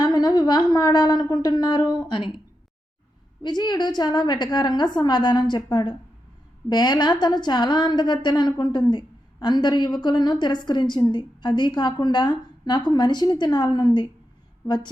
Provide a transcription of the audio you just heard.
ఆమెను వివాహమాడాలనుకుంటున్నారు అని. విజయుడు చాలా వెటకారంగా సమాధానం చెప్పాడు. బేల తను చాలా అందగత్తెననుకుంటుంది. అందరు యువకులను తిరస్కరించింది. అదీ కాకుండా నాకు మనిషిని తినాలనుంది. వచ్చే